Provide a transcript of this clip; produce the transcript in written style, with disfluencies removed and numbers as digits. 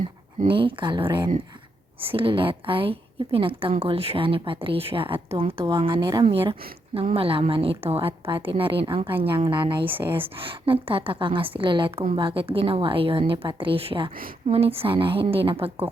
Ni Kaloren. Si Lilet ay ipinagtanggol siya ni Patricia at tuwang-tuwa nga ni Ramir nang malaman ito at pati na rin ang kanyang nanay Ses. Nagtataka nga si Lilet kung bakit ginawa iyon ni Patricia. Ngunit sana hindi na.